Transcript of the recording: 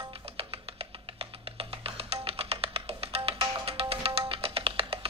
(no speech)